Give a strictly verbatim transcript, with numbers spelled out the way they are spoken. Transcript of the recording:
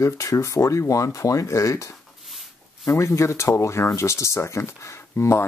two forty-one point eight, and we can get a total here in just a second, minus.